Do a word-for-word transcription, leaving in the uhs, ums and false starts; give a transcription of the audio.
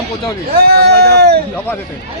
पोहोचवली. धन्यवाद देते.